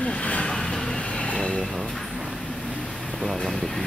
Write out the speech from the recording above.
Là vậy hả? Chắc là làm việc.